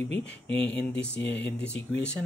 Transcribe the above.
in this equation.